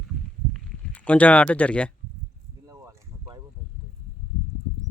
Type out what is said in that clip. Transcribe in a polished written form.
కొంచెం అటు జరిగే.